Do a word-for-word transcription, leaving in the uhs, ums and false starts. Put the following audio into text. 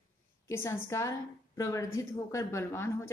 के संस्कार प्रवर्धित होकर बलवान हो।